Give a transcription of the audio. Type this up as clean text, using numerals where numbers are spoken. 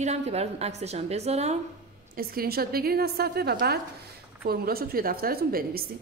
که براتون عکسشم بذارم، اسکرین شات بگیرین از صفحه و بعد فرمولاشو توی دفترتون بنویسید.